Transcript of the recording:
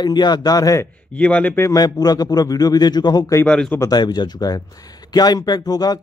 India हकदार है, ये वाले पे मैं पूरा का पूरा वीडियो भी दे चुका हूं, कई बार इसको बताया भी जा चुका है। क्या इंपैक्ट होगा?